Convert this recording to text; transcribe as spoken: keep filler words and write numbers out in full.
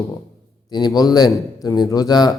তিনি বললেন, তুমি রোজা।